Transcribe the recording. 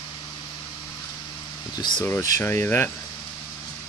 I just thought I'd show you that.